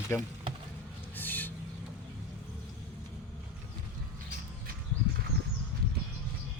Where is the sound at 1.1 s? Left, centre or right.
Left.